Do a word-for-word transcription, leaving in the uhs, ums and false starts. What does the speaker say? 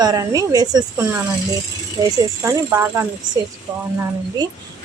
కారాన్ని వేసేసుకున్నానండి. వేసేసుకొని బాగా మిక్స్ చేసుకున్నానండి.